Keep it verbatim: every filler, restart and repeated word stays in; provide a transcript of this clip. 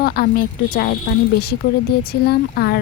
আমি একটু চায়ের পানি বেশি করে দিয়েছিলাম আর।